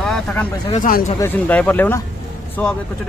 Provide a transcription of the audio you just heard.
थकान भइसकेको छ, अनि एकैछिन डाइपर ल्याउन। सो अब एकैचोटि।